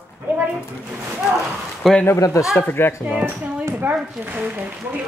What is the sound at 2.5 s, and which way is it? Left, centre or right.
Speech, left.